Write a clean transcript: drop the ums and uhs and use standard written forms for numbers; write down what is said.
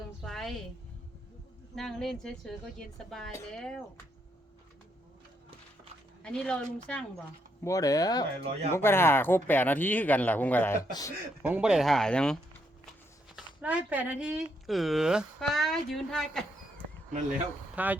องไฟ นั่งเล่นเฉยๆก็เย็นสบายแล้ว อันนี้รอลุงช่างบ่ บ่แล้ว ไม่รอย่า ผมก็ถ่าครบ8 นาทีคือกันล่ะผมก็ได้ ผมก็บ่ได้ถ่าหยัง รอให้8 นาที เออ ป้ายืนท่ายกัน นั่นแล้ว ถ่าย